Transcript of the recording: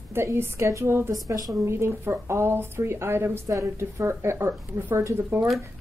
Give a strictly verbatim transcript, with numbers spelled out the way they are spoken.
That you schedule the special meeting for all three items that are defer, uh, or referred to the board.